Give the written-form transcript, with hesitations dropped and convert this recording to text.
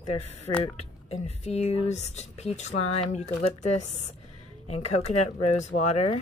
They're fruit infused, peach lime, eucalyptus, and coconut rose water.